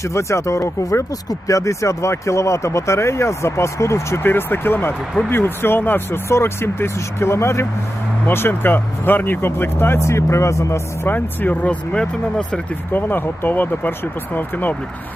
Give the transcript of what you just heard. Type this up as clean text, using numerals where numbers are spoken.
2020 року випуску, 52 кВт батарея, запас ходу в 400 км. Пробігу всього-навсього 47 тисяч кілометрів. Машинка в гарній комплектації, привезена з Франції, розмитнена, сертифікована, готова до першої постановки на облік.